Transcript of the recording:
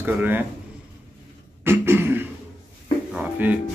कर रहे हैं। काफ़ी।